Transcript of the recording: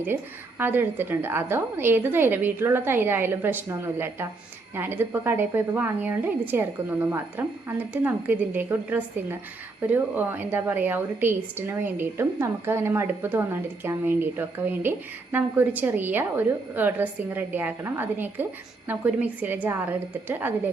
അതെടുത്തിട്ടുണ്ട്. അതോ ഏത് തൈര്, വീട്ടിലുള്ള തൈരായാലും പ്രശ്നമൊന്നുമില്ല കേട്ടോ. ഞാനിതിപ്പോൾ കടയിൽ പോയപ്പോൾ വാങ്ങിയതുകൊണ്ട് ഇത് ചേർക്കുന്നു മാത്രം. എന്നിട്ട് നമുക്ക് ഇതിന്റെയൊക്കെ ഒരു ഡ്രസ്സിങ്, ഒരു എന്താ പറയുക, ഒരു ടേസ്റ്റിന് വേണ്ടിയിട്ടും നമുക്ക് അങ്ങനെ മടുപ്പ് തോന്നാണ്ടിരിക്കാൻ വേണ്ടിയിട്ടും ഒക്കെ വേണ്ടി നമുക്കൊരു ചെറിയ ഒരു ഡ്രസ്സിങ് റെഡിയാക്കണം. അതിലേക്ക് നമുക്കൊരു മിക്സിയുടെ ജാറ് എടുത്തിട്ട് അതിലേക്ക്.